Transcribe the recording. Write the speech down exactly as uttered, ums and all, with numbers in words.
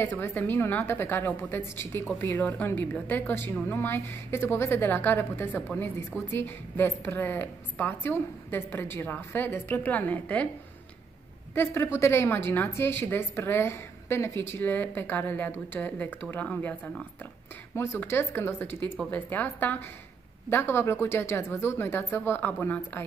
Este o poveste minunată pe care o puteți citi copiilor în bibliotecă și nu numai. Este o poveste de la care puteți să porniți discuții despre spațiu, despre girafe, despre planete, despre puterea imaginației și despre beneficiile pe care le aduce lectura în viața noastră. Mult succes când o să citiți povestea asta! Dacă v-a plăcut ceea ce ați văzut, nu uitați să vă abonați aici.